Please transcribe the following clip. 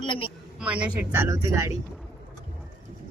मी मना शेट चालवते गाडी.